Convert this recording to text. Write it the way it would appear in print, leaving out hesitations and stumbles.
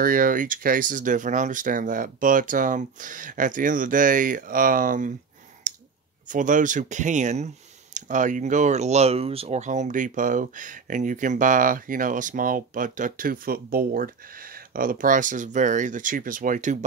Each case is different. I understand that. But at the end of the day, for those who can, you can go to Lowe's or Home Depot and you can buy, you know, a small, a 2-foot board. The prices vary. The cheapest way to